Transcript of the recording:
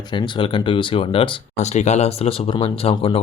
Friends, welcome to UC Wonders. మా శ్రీకాళహస్తిలో సుబ్రహ్మణ్య స్వామి కొండ.